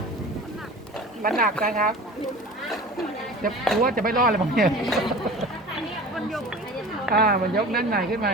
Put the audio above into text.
มันหนักนะครับ จะกลัวจะไม่รอดเลยมั้งเนี่ย มันยก มันยกนั่นไหนขึ้นมา